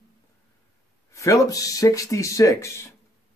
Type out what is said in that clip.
Phillips 66.